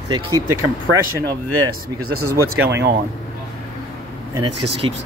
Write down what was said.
To keep the compression of this, because this is what's going on. And it just keeps